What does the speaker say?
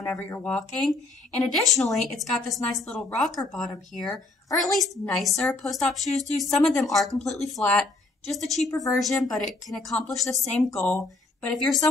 Whenever you're walking. And additionally, it's got this nice little rocker bottom here, or at least nicer post-op shoes do. Some of them are completely flat, just a cheaper version, but it can accomplish the same goal. But if you're